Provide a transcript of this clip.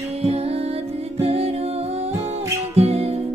याद करोगे।